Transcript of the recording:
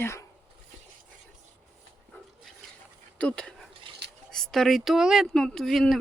Тут старий туалет, ну він.